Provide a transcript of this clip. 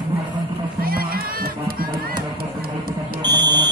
Di hadapan kita semua lepas kembali.